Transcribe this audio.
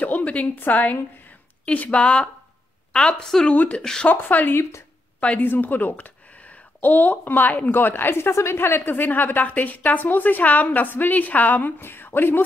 Unbedingt zeigen. Ich war absolut schockverliebt bei diesem Produkt. Oh mein Gott, als ich das im Internet gesehen habe, dachte ich, das muss ich haben, das will ich haben. Und ich muss